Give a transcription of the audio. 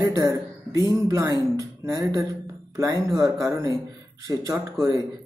Narrator being blind, narrator blind হওয়ার কারণে সে চট করে।